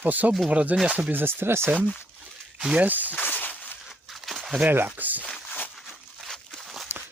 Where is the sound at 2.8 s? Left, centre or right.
Right.